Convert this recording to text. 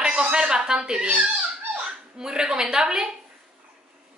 Recoger bastante bien. Muy recomendable.